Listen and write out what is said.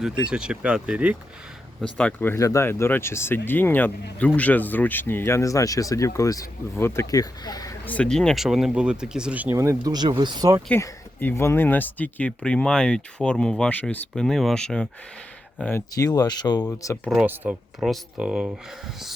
2005 рік. Ось так виглядає. До речі, сидіння дуже зручні. Я не знаю, чи я сидів колись в таких сидіннях, що вони були такі зручні. Вони дуже високі і вони настільки приймають форму вашої спини, вашого тіла, що це просто, просто.